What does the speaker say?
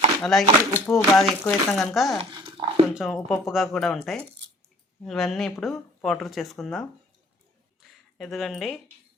అలాగే ఉప్పు బాగా ఎక్కువ వేసాం కనుక కొంచెం ఉప్పు ఉప్పుగా కూడా ఉంటాయి. ఇవన్నీ ఇప్పుడు పౌడర్ చేసుకుందాం. ఇదిగోండి.